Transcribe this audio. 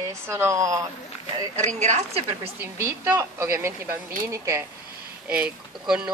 Ringrazio per questo invito, ovviamente i bambini che con